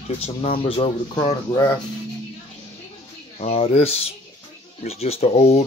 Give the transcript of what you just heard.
Get some numbers over the chronograph. This is just the old